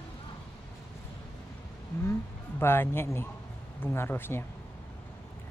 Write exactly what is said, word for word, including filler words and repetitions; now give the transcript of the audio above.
Hmm, banyak nih bunga rosnya.